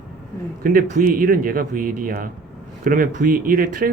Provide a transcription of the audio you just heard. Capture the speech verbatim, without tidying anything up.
네. 근데 브이일은 얘가 브이일이야. 그러면 브이일의.